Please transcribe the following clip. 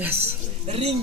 Ring.